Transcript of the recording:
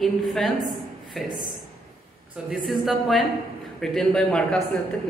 Infant's Face. So this is the poem written by Marcus.